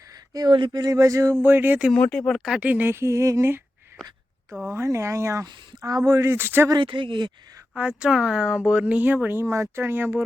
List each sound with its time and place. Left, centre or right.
0.3 s speech: right
1.4 s speech: right
2.0 s speech: centre
2.2 s speech: centre
2.6 s speech: right
2.8 s a sound: right
4.6 s speech: right
7.8 s speech: centre
9.4 s speech: right